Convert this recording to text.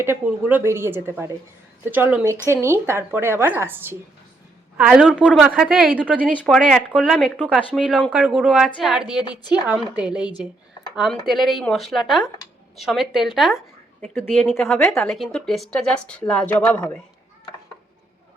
পুরগুলো বেরিয়ে যেতে পারে। তো চলো মেখে নিই, তারপরে আবার আসছি। আলুর পুর মাখাতে এই দুটো জিনিস পরে অ্যাড করলাম, একটু কাশ্মীরি লঙ্কার গুঁড়ো আছে, আর দিয়ে দিচ্ছি আম তেল। এই যে আম তেলের এই মশলাটা সমেত তেলটা একটু দিয়ে নিতে হবে, তাহলে কিন্তু টেস্টটা জাস্ট লাজবাব হবে।